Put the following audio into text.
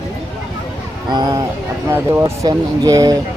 আপনারা দেখতে পাচ্ছেন যে।